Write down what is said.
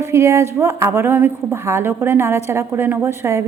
ফিরে আসবো। আবারও আমি খুব ভালো করে নাড়াচাড়া করে নেবো।